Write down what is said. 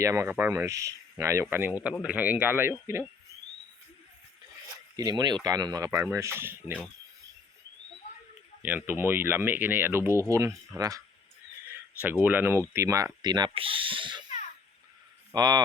Mga ka-farmers, ngayo kaning utanon, daghang inggalay oh kini oh. Kini mo ni utanon, mga ka-farmers, kini oh. Yan tumoy lami kini adobohon ra. Sagula na mo tima tinaps. Oh.